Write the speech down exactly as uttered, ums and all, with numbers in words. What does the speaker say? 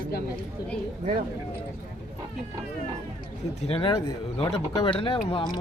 తిననే నోట బుక్క పెట్టనే. అమ్మ.